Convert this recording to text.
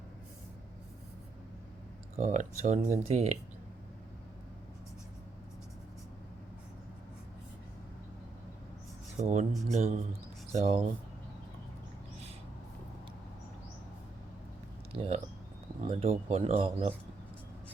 ก็ชนกันที่ 0 1 2 เนี่ยมาดูผลออกนะครับ